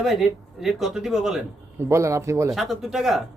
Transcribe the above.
ভাই রেট কত দিব বলেন? বলেন, আপনি বলেন। 77 টাকা।